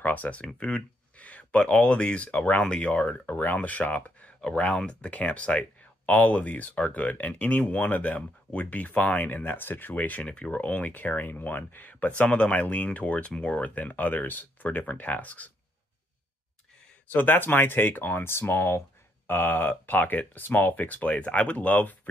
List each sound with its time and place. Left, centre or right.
0.0 s speech: left
17.1 s speech: left